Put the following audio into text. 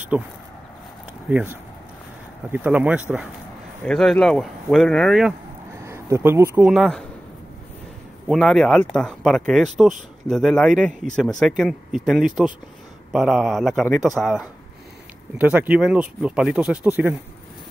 Esto. Fíjense, aquí está la muestra. Esa es la weathering area. Después busco un área alta para que estos les dé el aire y se me sequen y estén listos para la carnita asada. Entonces aquí ven los palitos estos, miren.